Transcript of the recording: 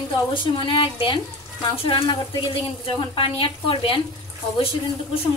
কিন্তু অবশ্যই মনে রাখবেন, মাংস রান্না করতে গেলে কিন্তু যখন পানি অ্যাড করবেন অবশ্যই কিন্তু কুসুম।